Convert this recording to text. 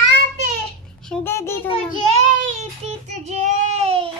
Ate! Hindi, dito Tito J! Tito J!